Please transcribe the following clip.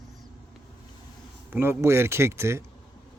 Bu erkekti.